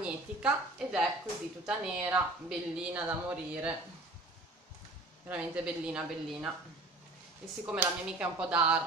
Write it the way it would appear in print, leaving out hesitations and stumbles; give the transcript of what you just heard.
Magnetica ed è così tutta nera, bellina da morire, veramente bellina bellina. E siccome la mia amica è un po' da